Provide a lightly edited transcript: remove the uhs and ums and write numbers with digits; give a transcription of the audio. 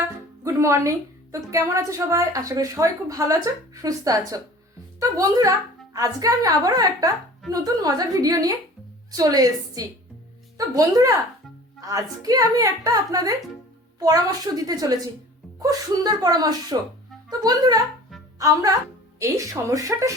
Good morning. তো কেমন আছো সবাই? আশা করি সবাই খুব ভালো আছো, সুস্থ আছো। তো বন্ধুরা, আজকে আমি আবারও একটা নতুন মজার ভিডিও নিয়ে চলে এসেছি। তো বন্ধুরা, আজকে আমি একটা আপনাদের পরামর্শ দিতে চলেছি, খুব সুন্দর পরামর্শ। তো বন্ধুরা, আমরা এই সমস্যাটা